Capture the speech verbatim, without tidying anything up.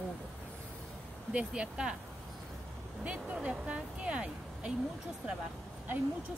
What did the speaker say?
Desde acá, dentro de acá, ¿qué hay? Hay muchos trabajos, hay muchos.